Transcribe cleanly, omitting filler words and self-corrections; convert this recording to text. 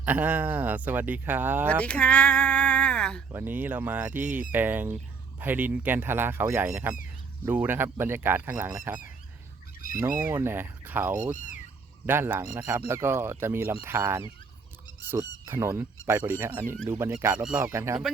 สวัสดีครับ สวัสดีค่ะ วันนี้เรามาที่แปลงไพลินแกนทาราเขาใหญ่นะครับ ดูนะครับบรรยากาศข้างหลังนะครับ โน่นเนี่ยเขา ด้านหลังนะครับ แล้วก็จะมีลำธาร สุดถนนไปพอดีนะครับอันนี้ดูบรรยากาศรอบๆกันครับ